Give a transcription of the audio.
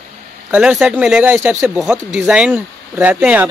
Colour set मिलेगा इस type से, बहुत डिज़ाइन रहते हैं यहाँ।